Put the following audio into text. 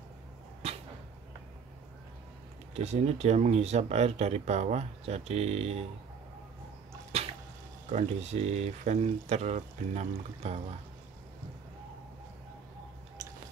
Di sini dia menghisap air dari bawah, jadi kondisi fan terbenam ke bawah.